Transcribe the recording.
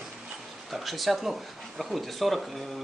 Так, 60, ну, рахуйте, 40.